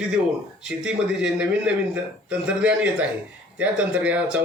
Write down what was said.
देऊन शेतीमध्ये जे नवीन नवीन तंत्रज्ञान येत आहे, त्या तंत्रज्ञानाचा.